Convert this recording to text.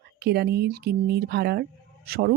কেরানির গিন্নির ভাড়ার।